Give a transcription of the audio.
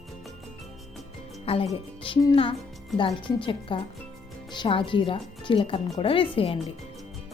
అలాగే చిన్న దాల్చిన చెక్క, షాజీరా, జీలకర్రను కూడా వేసేయండి.